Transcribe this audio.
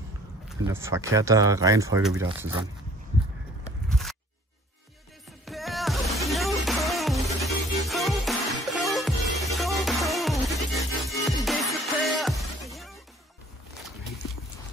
In verkehrter Reihenfolge wieder zusammen.